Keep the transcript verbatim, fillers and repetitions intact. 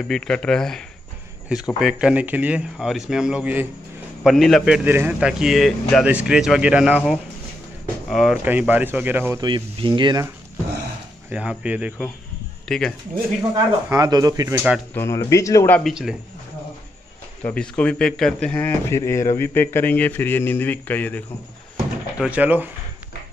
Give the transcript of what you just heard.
Beat cut रहा है इसको पैक करने के लिए, और इसमें हम लोग ये पन्नी लपेट दे रहे हैं ताकि ये ज़्यादा स्क्रैच वगैरह ना हो और कहीं बारिश वगैरह हो तो ये भींगे ना। यहाँ पे ये देखो, ठीक है। दो फीट में काट दो। हाँ, दो दो फीट में काट, दोनों बीच ले उड़ा, बीच ले। तो अब इसको भी पैक करते हैं, फिर ये रवि पैक करेंगे, फिर ये निंदविक का, ये देखो। तो चलो।